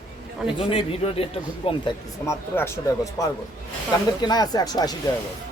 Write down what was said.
এই জন্য এই ভিডিওর রেটটা খুব কম থাকতেছে, মাত্র 100 টাকা গজ পার গজ। আমাদের কেনায় আছে 180 টাকা গজ।